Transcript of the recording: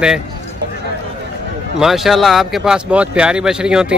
माशाल्लाह आपके पास बहुत प्यारी बछड़ी होती।